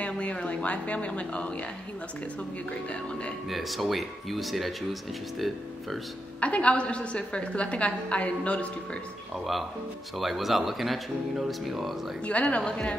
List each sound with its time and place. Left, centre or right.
0.0 s a woman's voice: left
2.9 s a woman's voice: left
3.4 s speech: centre
6.4 s a woman's voice: left
9.3 s speech: centre
12.3 s a woman's voice: left